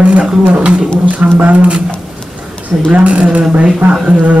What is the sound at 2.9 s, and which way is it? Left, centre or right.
Speech, right.